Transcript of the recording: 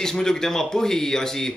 Siis muidugi tema põhiasi.